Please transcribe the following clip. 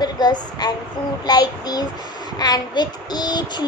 Asparagus and food like these, and with each.